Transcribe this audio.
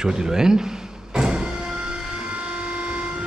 Schalte ich da ein.